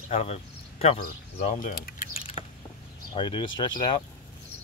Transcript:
Out of a comforter is all I'm doing. All you do is stretch it out.